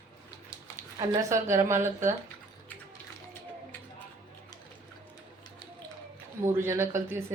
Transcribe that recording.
ಅನ್ನ ಸಾರು ಗರಂ ಆಲತ್ತದ. ಮೂರು ಜನ ಕಲ್ತಿ.